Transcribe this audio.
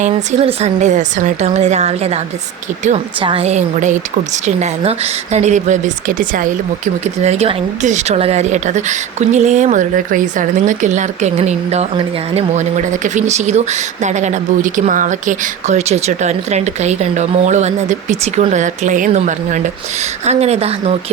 ഇന്നൊരു സൺഡേ ദിവസമാണ് കേട്ടോ. അങ്ങനെ രാവിലെ അതാ ബിസ്ക്കറ്റും ചായയും കൂടെ ആയിട്ട് കുടിച്ചിട്ടുണ്ടായിരുന്നു. രണ്ട് ഇതേപോലെ ബിസ്ക്കറ്റ് ചായയിൽ മുക്കി മുക്കി തിന്നാൻ എനിക്ക് ഭയങ്കര ഇഷ്ടമുള്ള കാര്യമായിട്ടോ. അത് കുഞ്ഞിലേ മുതലുള്ള ക്രേസാണ്. നിങ്ങൾക്ക് എല്ലാവർക്കും എങ്ങനെ ഉണ്ടോ? അങ്ങനെ ഞാനും മോനും കൂടെ അതൊക്കെ ഫിനിഷ് ചെയ്തു. നടകട ഭൂരിക്ക് മാവൊക്കെ കുഴച്ച് വെച്ചിട്ടോ. അതിനകത്ത് രണ്ട് കൈ കണ്ടോ, മോള് വന്ന് അത് പിച്ചിക്കൊണ്ട് പോയതാ ക്ലേ എന്നും പറഞ്ഞുകൊണ്ട്. അങ്ങനെ ഇതാ നോക്കി.